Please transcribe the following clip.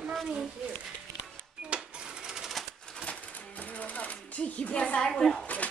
Mommy. Yes, I will.